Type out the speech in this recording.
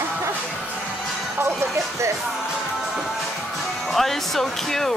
Oh, look at this. Oh, it's so cute.